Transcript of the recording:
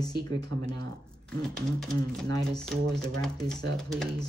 Secret coming out. Knight of Swords to wrap this up, please.